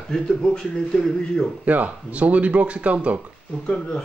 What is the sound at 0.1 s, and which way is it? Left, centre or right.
Speech, left.